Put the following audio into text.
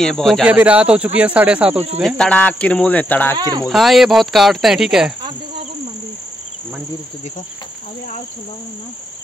क्योंकि अभी रात हो चुकी है, 7:30 हो चुके हैं। तड़ाक किरमोल है, तड़ाक किरमोल। हाँ ये बहुत काटते हैं, ठीक है। मंदिर तो देखो।